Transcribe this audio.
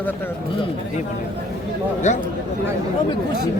আমি খুশি।